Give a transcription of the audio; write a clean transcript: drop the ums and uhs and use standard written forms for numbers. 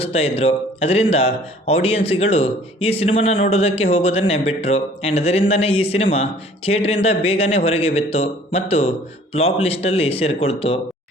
ಇದ್ರು. ಅದರಿಂದ ಆಡಿಯನ್ಸ್ಗಳು ಈ ಸಿನಿಮಾನ ನೋಡೋದಕ್ಕೆ ಹೋಗೋದನ್ನೇ ಬಿಟ್ಟರು. ಆ್ಯಂಡ್ ಅದರಿಂದನೇ ಈ ಸಿನಿಮಾ ಥಿಯೇಟ್ರಿಂದ ಬೇಗನೆ ಹೊರಗೆ ಬಿತ್ತು ಮತ್ತು ಫ್ಲಾಪ್ ಲಿಸ್ಟಲ್ಲಿ ಸೇರಿಕೊಳ್ತು.